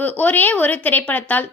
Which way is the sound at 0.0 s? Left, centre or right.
Left.